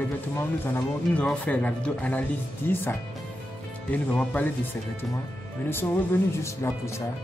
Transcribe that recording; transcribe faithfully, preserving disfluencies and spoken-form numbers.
Les vêtements, nous en avons, nous avons fait la vidéo analyse dix et nous avons parlé de ces vêtements. Mais nous sommes revenus juste là pour ça.